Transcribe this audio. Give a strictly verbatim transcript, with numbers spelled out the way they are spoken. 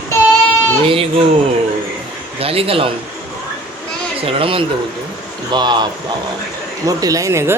Very good. झाली का लावून? सगळं म्हणतो होतो. बाप बाप, मोठी लाईन आहे ग.